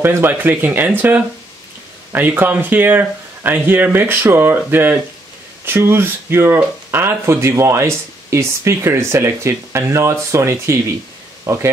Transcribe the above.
Opens by clicking enter, and you come here, and here make sure that choose your output device is speaker is selected and not Sony TV. Okay.